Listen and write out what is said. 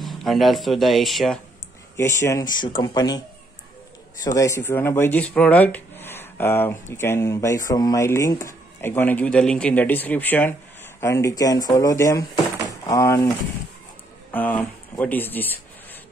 And also the Asian shoe company. So guys, if you wanna buy this product, you can buy from my link. I'm gonna give the link in the description, and you can follow them on what is this?